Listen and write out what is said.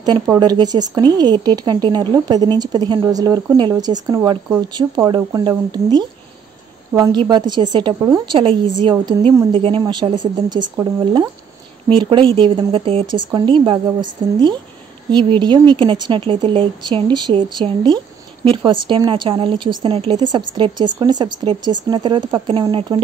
దాన్ని పౌడర్గా చేసుకుని air tight కంటైనర్లో 10 నుంచి 15 రోజుల వరకు నిల్వ చేసుకుని వాడుకోవచ్చు, పాడవకుండా ఉంటుంది. వాంగీబాత్ చేసేటప్పుడు చాలా ఈజీ అవుతుంది ముందుగానే మసాలా సిద్ధం చేసుకోవడం వల్ల. మీరు కూడా ఇదే విధంగా తయారు చేసుకోండి, బాగా వస్తుంది. ఈ వీడియో మీకు నచ్చినట్లయితే లైక్ చేయండి, షేర్ చేయండి. మీరు ఫస్ట్ టైం నా ఛానల్ని చూస్తున్నట్లయితే సబ్స్క్రైబ్ చేసుకోండి. సబ్స్క్రైబ్ చేసుకున్న తర్వాత పక్కనే ఉన్నటువంటి